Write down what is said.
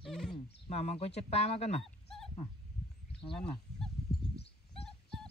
មកអង្គុយចិត្តប៉ាមកកូនមកមកកូនមក។